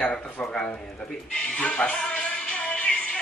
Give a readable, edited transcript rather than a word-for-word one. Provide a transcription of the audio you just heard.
Karakter vokalnya, tapi di sini pas.